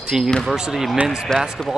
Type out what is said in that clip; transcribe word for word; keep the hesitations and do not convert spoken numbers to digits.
University men's basketball.